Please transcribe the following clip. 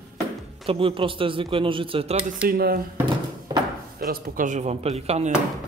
To były proste, zwykłe nożyce tradycyjne. Teraz pokażę Wam pelikany.